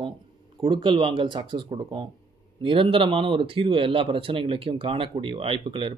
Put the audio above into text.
கொடுக்கல் வாங்கல் சக்ஸஸ் கொடுக்கும். நிரந்தரமான ஒரு தீர்வு எல்லா பிரச்சனைகளுக்கும் காணக்கூடிய வாய்ப்புகள்.